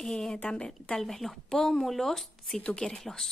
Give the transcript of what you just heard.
Tal vez los pómulos, si tú quieres los